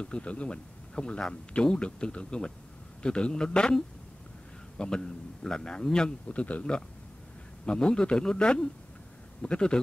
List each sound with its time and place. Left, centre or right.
0.0 s a man's voice: left